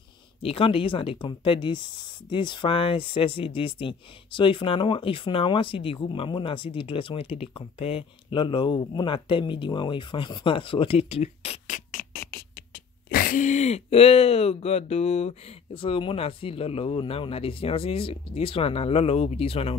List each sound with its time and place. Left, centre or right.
0.4 s speech: left